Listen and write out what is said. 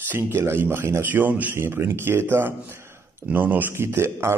Sin que la imaginación, siempre inquieta, no nos quite